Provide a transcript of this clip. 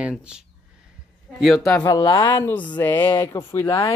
Gente. E eu tava lá no Zé, que eu fui lá.